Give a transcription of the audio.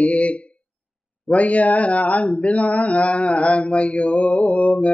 ויען בלעם ויאמר.